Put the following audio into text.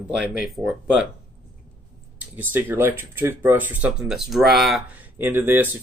Blame me for it, but you can stick your electric toothbrush or something that's dry into this. If